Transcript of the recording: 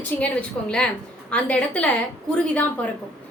வச்சுக்கோங்களேன், அந்த இடத்துல குருவி தான் பறக்கும்.